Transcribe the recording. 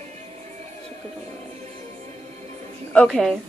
Okay.